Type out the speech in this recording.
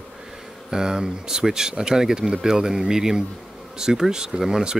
Switch. I'm trying to get them to build in medium supers because I'm going to switch.